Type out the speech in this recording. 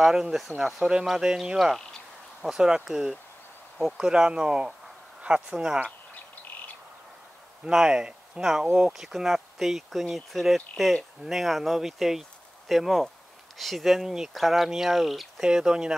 あるんですが、それまでにはおそらくオクラの発芽苗が大きくなっていくにつれて根が伸びていっても自然に絡み合う程度にな。